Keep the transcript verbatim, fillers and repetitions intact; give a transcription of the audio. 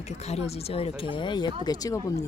이렇게 가려지죠. 이렇게 예쁘게 찍어봅니다.